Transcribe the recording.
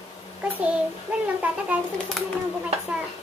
Kasi, gano'n lang tatagal. Kasi gusto ko na lang bumalik sa